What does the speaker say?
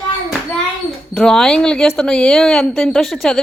డ్రాయింగ్లు గీస్తున్నావు. ఏం ఎంత ఇంట్రెస్ట్ చదివి.